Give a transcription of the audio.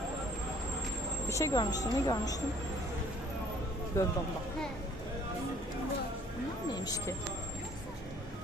Bir şey görmüştüm. Ne görmüştüm? Dön bak. Bunlar neymiş ki?